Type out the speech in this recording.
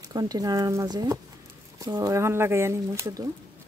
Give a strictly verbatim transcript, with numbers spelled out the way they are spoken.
কন্টেনারের মাঝে। তো এখন লাগাইয়া নিমু শুধু।